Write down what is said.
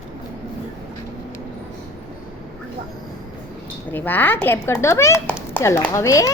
અરે વાહ, ક્લેપ કર દો ભાઈ. ચલો હવે.